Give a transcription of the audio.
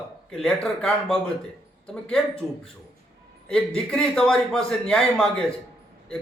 કે લેટર કાંડ બાબતે તમે કેમ ચૂપ છો? એક દીકરી તમારી પાસે ન્યાય માગે છે.